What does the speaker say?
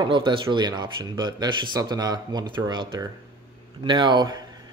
I don't know if that's really an option, but that's just something I want to throw out there. Now,